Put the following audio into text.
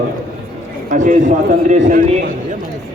असे स्वातंत्र्य सैनिक.